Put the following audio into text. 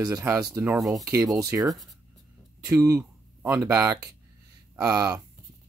It has the normal cables here, two on the back.